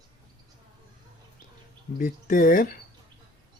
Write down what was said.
বৃত্তের।